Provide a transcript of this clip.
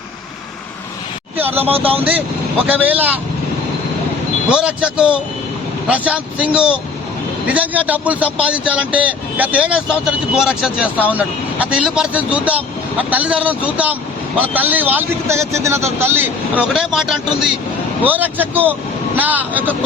అర్థమవుతా ఉంది. ఒకవేళ గోరక్షకు ప్రశాంత్ సింగ్ నిజంగా డబ్బులు సంపాదించాలంటే గత 7 సంవత్సరాల నుంచి గోరక్ష చేస్తా ఉన్నాడు. అతని ఇల్లు పరిస్థితి చూద్దాం, ఆ తల్లిదండ్రులను చూద్దాం. వాళ్ళ తల్లి వాల్మీకి తెగ చెందిన తల్లి ఒకటే మాట అంటుంది, గోరక్షకు నా యొక్క.